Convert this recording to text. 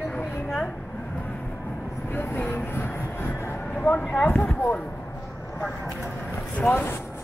Excuse me, ma'am. Excuse me. You want half or whole? Whole.